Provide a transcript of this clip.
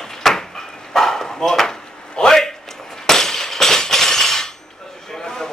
עמוד. אורית!